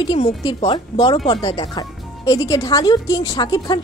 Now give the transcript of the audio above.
মুক্তির পর বড় পর্দায় দেখার। এদিকে ঢালিউড কিং শাকিব খান।